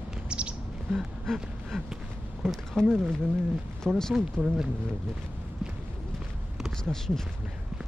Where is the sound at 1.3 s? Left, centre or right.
Centre.